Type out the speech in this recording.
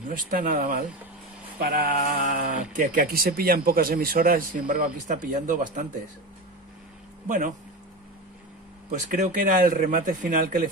No está nada mal para que aquí se pillan pocas emisoras y sin embargo aquí está pillando bastantes. Bueno, pues creo que era el remate final que le